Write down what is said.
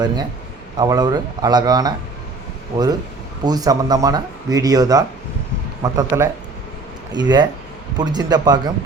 பாருங்க, அவ்வளோ ஒரு அழகான ஒரு பூ சம்மந்தமான வீடியோ தான். மொத்தத்தில் இதை பிடிச்சிருந்தா பார்க்க.